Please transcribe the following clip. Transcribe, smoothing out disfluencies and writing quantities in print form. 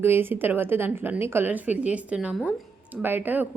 వేసిన తర్వాత దాంట్లో అన్ని కలర్స్ ఫిల్ చేస్తున్నాము. బయట.